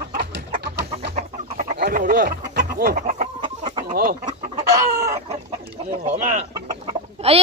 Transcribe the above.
Ăn được. Hổ mà.